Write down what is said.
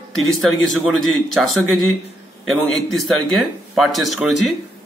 30 তারিখে ইস্যু করেছি 400 কেজি এবং 31 তারিখে পারচেস করেছি।